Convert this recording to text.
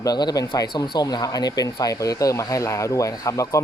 เดินก็จะเป็นไฟส้มๆนะครับ อันนี้เป็นไฟโปรเจคเตอร์มาให้แล้วด้วยนะครับ แล้วก็